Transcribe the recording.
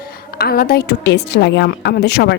আলাদা একটু টেস্ট লাগে আমাদের সবার।